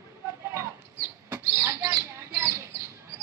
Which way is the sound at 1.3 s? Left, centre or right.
Right.